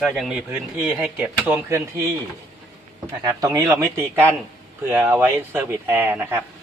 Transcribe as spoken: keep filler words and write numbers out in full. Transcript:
ก็ยังมีพื้นที่ให้เก็บส้วมเคลื่อนที่ นะครับ ตรงนี้เราไม่ตีกั้นเผื่อเอาไว้ service แอร์นะครับ